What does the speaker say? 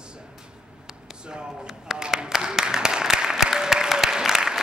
Said. So.